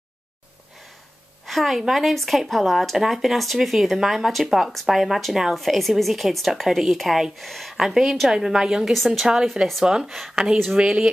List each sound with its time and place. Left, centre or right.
1.4 s a woman's voice: centre
8.9 s speech: centre
9.2 s a woman's voice: centre